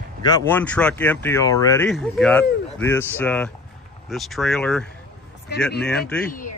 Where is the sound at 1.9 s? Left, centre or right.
Centre.